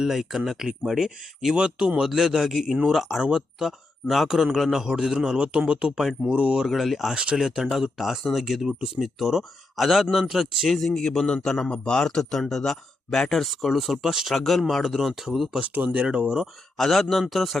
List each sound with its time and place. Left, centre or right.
0.0 s speech: centre
2.0 s speech: centre
6.7 s speech: centre
7.1 s speech: centre
10.7 s speech: centre
11.5 s speech: left
13.4 s speech: centre
14.3 s speech: centre
14.9 s speech: centre
15.6 s speech: right
16.0 s speech: right
16.7 s speech: centre